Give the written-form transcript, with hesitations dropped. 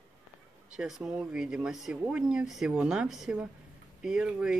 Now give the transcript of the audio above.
Сейчас мы увидим. А сегодня всего-навсего 1